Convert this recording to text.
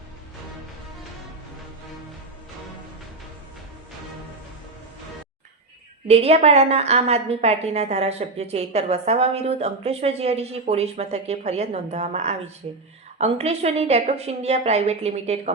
ડેડિયાપાડાના આમ આદમી પાર્ટીના ધારાસભ્ય ચૈતર વસાવા વિરુદ્ધ અંકલેશ્વર જીઆઈડીસી પોલીસ મથકે ફરિયાદ નોંધાવવામાં આવી છે. અંકલેશ્વરની detox India private limited.